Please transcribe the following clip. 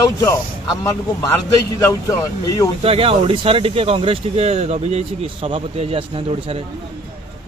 ଯାଉଛ, ଆମମାନଙ୍କୁ ମାରିଦେଇକି ଯାଉଛ, ଏଇ କିନ୍ତୁ ଆଜ୍ଞା, ଓଡ଼ିଶାରେ ଟିକେ କଂଗ୍ରେସ ଟିକେ ଦବି ଯାଇଛି କି? ସଭାପତି ଆଜି ଆସିନାହାନ୍ତି ଓଡ଼ିଶାରେ।